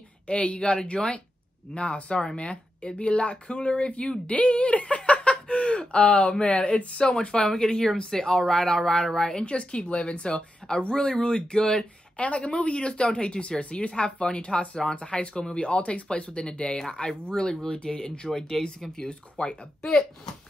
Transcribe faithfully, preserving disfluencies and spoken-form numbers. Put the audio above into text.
Hey, you got a joint? Nah, sorry, man. It'd be a lot cooler if you did. Oh, man, it's so much fun. We get to hear him say, all right, all right, all right, and just keep living. So, uh, really, really good. And like a movie you just don't take too seriously. You just have fun. You toss it on. It's a high school movie. All takes place within a day. And I, I really, really did enjoy Dazed and Confused quite a bit.